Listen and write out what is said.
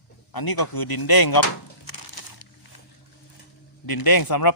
อันนี้ก็คือดินเด้งครับ ดินเด้งสำหรับ